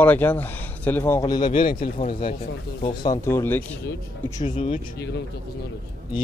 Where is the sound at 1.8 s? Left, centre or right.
Left.